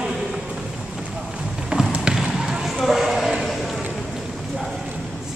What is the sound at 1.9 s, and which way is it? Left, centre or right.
Basketball bounce, right.